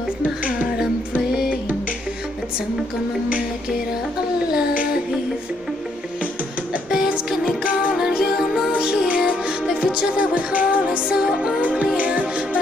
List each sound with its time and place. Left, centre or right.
6.9 s music: centre